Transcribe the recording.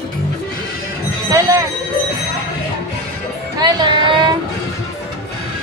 Kyler! Kyler!